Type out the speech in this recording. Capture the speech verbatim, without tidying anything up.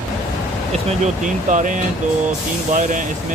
इसमें जो तीन तारें हैं, दो तीन वायर हैं, इसमें।